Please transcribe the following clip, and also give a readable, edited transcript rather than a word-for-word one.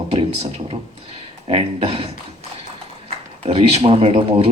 Prem sir ಅವರು and Reeshma madam ಅವರು.